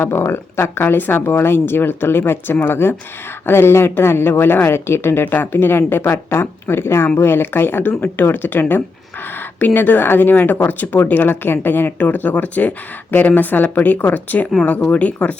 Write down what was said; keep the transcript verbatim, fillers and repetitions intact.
സബോള, തക്കാളി, സബോള, ഇഞ്ചി, വെളുത്തുള്ളി, പച്ചമുളക് അതെല്ലാം ഇട്ട് നല്ലപോലെ വഴറ്റിയിട്ടുണ്ട് കേട്ടോ. പിന്നെ രണ്ട് പട്ട, ഒരു ഗ്രാമ്പു, ഏലക്കായ് അതും ഇട്ട് കൊടുത്തിട്ടുണ്ട്. പിന്നെ അത് അതിന് വേണ്ട കുറച്ച് പൊടികളൊക്കെയാണ് കേട്ടോ ഞാൻ ഇട്ട് കൊടുത്തത്. കുറച്ച് ഗരം മസാലപ്പൊടി, കുറച്ച് മുളക് പൊടി, കുറച്ച്.